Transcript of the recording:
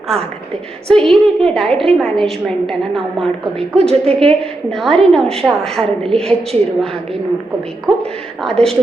ಆಗುತ್ತೆ. ಸೊ ಈ ರೀತಿಯ ಡಯಟ್ರಿ ಮ್ಯಾನೇಜ್ಮೆಂಟನ್ನು ನಾವು ಮಾಡ್ಕೋಬೇಕು. ಜೊತೆಗೆ ನಾರಿನಾಂಶ ಆಹಾರದಲ್ಲಿ ಹೆಚ್ಚು ಇರುವ ಹಾಗೆ ನೋಡ್ಕೋಬೇಕು ಆದಷ್ಟು.